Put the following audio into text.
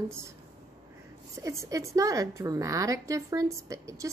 It's not a dramatic difference, but it just